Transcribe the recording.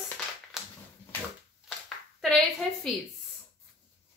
3 refis.